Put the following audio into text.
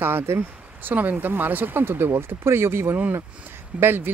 Sono venuta a mare soltanto due volte, eppure io vivo in un bel